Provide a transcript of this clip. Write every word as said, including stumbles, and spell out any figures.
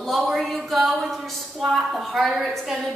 Lower you go with your squat, the harder it's gonna